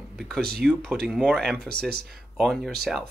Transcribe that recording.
Because you putting more emphasis on yourself.